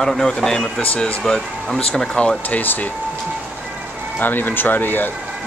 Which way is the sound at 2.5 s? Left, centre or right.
Left.